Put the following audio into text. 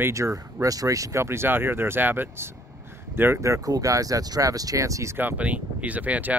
Major restoration companies out here. There's Abbott's. They're cool guys. That's Travis Chancey's company. He's a fantastic.